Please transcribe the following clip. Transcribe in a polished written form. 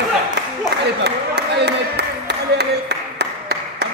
Allez, Pape. Allez, mec. Allez, allez.